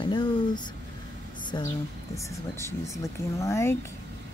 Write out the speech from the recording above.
My nose. So this is what she's looking like.